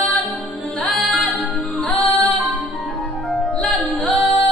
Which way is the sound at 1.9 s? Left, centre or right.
Left.